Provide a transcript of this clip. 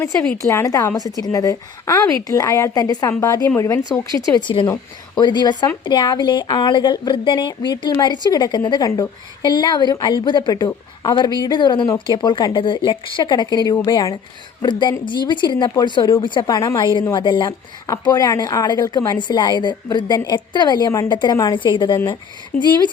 വീട്ടിലാണ് താമസിച്ചിരുന്നത്. ആ വീട്ടിൽ അയാൾ തന്റെ സമ്പാദ്യം മുഴുവൻ സൂക്ഷിച്ചു വെച്ചിരുന്നു. ഒരു ദിവസം രാവിലെ ആളുകൾ വൃദ്ധനെ വീട്ടിൽ മരിച്ചു കിടക്കുന്നത് കണ്ടു. എല്ലാവരും അത്ഭുതപ്പെട്ടു. അവർ വീട് തുറന്നു നോക്കിയപ്പോൾ കണ്ടത് ലക്ഷക്കണക്കിന് രൂപയാണ്. വൃദ്ധൻ ജീവിച്ചിരുന്നപ്പോൾ സ്വരൂപിച്ച പണമായിരുന്നു അതെല്ലാം. അപ്പോഴാണ് ആളുകൾക്ക് മനസ്സിലായത് വൃദ്ധൻ എത്ര വലിയ മണ്ടത്തരമാണ് ചെയ്തതെന്ന്.